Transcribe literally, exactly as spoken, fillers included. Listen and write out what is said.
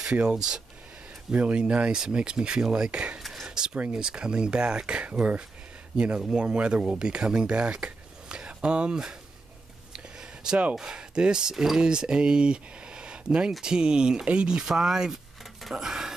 Feels really nice. It makes me feel like spring is coming back, or, you know, the warm weather will be coming back. Um, so this is a nineteen eighty-five.